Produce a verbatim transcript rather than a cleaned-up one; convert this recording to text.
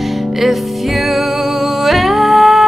If you